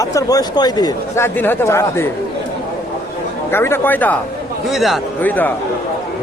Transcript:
বাচ্চার বয়স কয় দিন? 4 দিন হতে পারে। 4 দিন। গাভীটা কয় দাঁত? দুই দাঁত। দুই দাঁত।